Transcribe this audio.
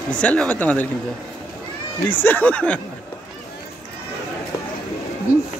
বিশাল ব্যাপার তোমাদের কিন্তু, বিশাল।